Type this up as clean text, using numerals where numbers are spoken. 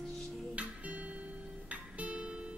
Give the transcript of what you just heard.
Shame.